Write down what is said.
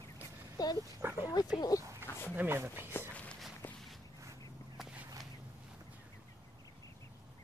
Daddy, with me. Let me have a piece.